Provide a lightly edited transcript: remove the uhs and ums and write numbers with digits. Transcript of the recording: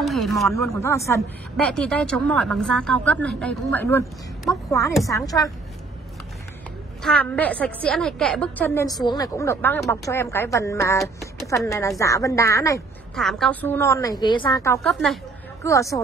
Hề mòn luôn, còn rất là sần. Bệ thì tay chống mỏi bằng da cao cấp này, đây cũng vậy luôn. Móc khóa để sáng choang. Thảm bệ sạch sẽ này, kệ bước chân lên xuống này cũng được bác bọc cho em cái phần mà cái phần này là giả vân đá này, thảm cao su non này, ghế da cao cấp này, cửa sổ.